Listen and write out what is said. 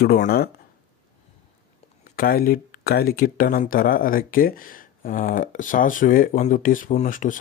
ಇಡೋಣ. ಕಾಯಲಿಕ್ಕಿಟ್ಟ ನಂತರ ಅದಕ್ಕೆ ಸಾಸಿವೆ 1 ಟೀ ಸ್ಪೂನಷ್ಟು.